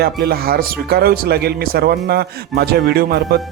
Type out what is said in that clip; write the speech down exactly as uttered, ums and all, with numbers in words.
आपल्याला हार स्वीकारावीच लागेल. मी सर्वांना माझ्या व्हिडिओमार्फत.